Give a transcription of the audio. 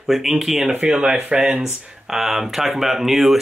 with Inky and a few of my friends talking about new